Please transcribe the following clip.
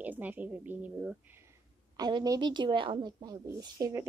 Is my favorite Beanie Boo. I would maybe do it on like my least favorite.